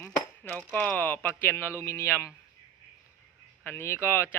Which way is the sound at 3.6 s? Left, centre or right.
Left.